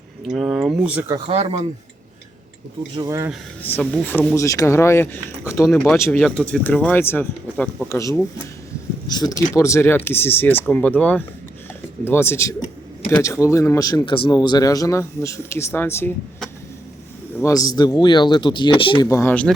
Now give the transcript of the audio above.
Музика Harman. Тут живе сабвуфер, музичка грає. Хто не бачив, як тут відкривається, отак покажу. Швидкий порт зарядки CCS Combo 2. 25 хвилин, машинка знову заряджена на швидкій станції. Вас здивує, але тут є ще й багажник.